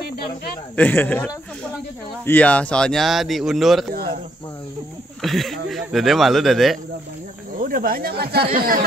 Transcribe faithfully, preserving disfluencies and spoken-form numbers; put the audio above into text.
Langsung pulang ke Jawa. Iya, soalnya diundur. Malu. Dede malu, Dede. Udah banyak pacarnya.